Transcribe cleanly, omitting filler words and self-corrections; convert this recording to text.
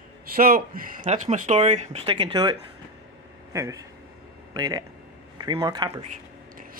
So, that's my story. I'm sticking to it. There's, look at that. 3 more coppers.